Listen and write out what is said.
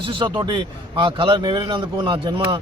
ఆశీస్సులతోటి ఆ కళ నెరవేరినందుకు నా జన్మ.